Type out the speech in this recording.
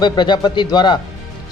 પ્રજાપતિ દ્વારા.